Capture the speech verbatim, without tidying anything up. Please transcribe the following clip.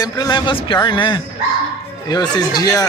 Sempre leva as piores, né? Eu esses dias.